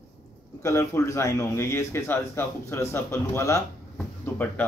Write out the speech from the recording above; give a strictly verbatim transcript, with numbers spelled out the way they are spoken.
Colourful design होंगे। ये इसके साथ इसका खूबसूरत सा पल्लू वाला दुपट्टा।